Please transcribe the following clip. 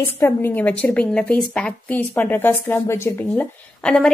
Scrub நீங்கள் வச்சுருப்பீங்களா, face pack use பண்ணுறக்கா scrub வச்சுருப்பீங்களா, அந்த மாதிரி.